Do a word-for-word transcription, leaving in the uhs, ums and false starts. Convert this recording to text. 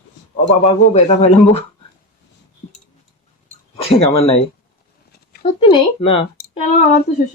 ও বাবা গো, ব্যথা পাইলাম গো। ঠিক আমার নাই। সত্যি নেই? না। কেন? আমার তো।